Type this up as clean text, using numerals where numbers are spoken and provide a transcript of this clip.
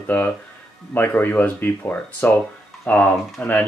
The micro USB port. So, and then